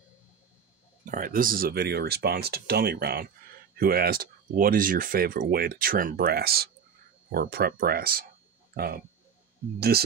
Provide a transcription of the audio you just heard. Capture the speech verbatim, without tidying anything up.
All right, this is a video response to Dummy Round, who asked, what is your favorite way to trim brass or prep brass? Uh, this